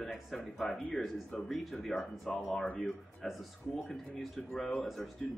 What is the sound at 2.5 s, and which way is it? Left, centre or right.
Speech, left.